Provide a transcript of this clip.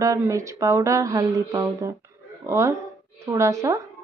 मिर्च पाउडर, हल्दी पाउडर और थोड़ा सा।